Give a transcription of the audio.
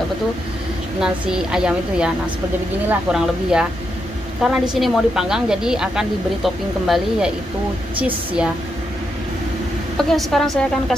Apa tuh nasi ayam itu ya. Nah, seperti beginilah kurang lebih ya. Karena di sini mau dipanggang, jadi akan diberi topping kembali yaitu cheese ya. Oke, sekarang saya akan kasih